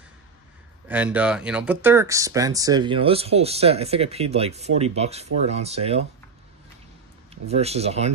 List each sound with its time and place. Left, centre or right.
0.8 s speech: centre
7.4 s speech: centre